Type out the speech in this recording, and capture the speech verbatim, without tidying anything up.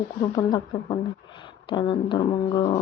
उकडून पण लागतं पण त्यानंतर मग.